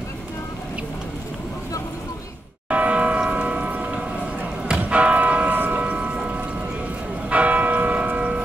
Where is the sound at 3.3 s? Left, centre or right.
Centre.